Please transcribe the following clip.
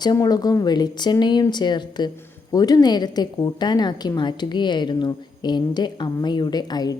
പച്ചമുളകും വെളിച്ചെണ്ണയും ചേർത്ത് ഒരു നേരത്തെ കൂട്ടാനാക്കി മാറ്റുകയായിരുന്നു എന്റെ അമ്മയുടെ ഐഡിയ.